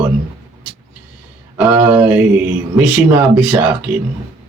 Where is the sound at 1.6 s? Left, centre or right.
Centre.